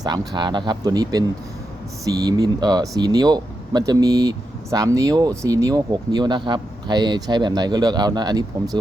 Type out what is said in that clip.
3 ขานะครับ ตัวนี้เป็น4มิล4 นิ้ว มันจะมี 3 นิ้ว 4 นิ้ว 6 นิ้วนะครับ ใครใช้แบบไหนก็เลือกเอานะ อันนี้ผมซื้อ